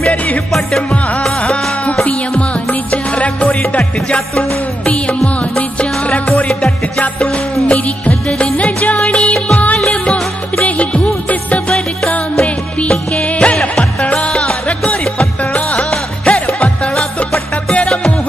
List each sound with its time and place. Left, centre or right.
0.5 s music: centre
1.4 s music: left
8.1 s music: centre
8.5 s music: left
10.6 s music: left
12.4 s music: centre
16.9 s music: centre